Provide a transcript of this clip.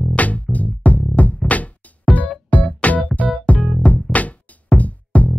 (no speech)